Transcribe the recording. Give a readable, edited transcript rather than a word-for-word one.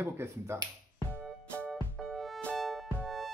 해보겠습니다.